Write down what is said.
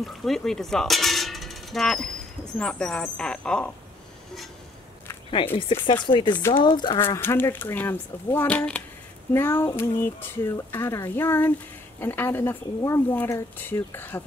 Completely dissolved. That is not bad at all. All right, we successfully dissolved our 100 grams of water. Now we need to add our yarn and add enough warm water to cover.